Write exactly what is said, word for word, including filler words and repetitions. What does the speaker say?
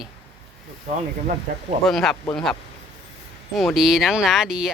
ลูกสองนี่กำลังจะควบ เบิ่งครับเบิ่งครับ หูดีหนังหนาดี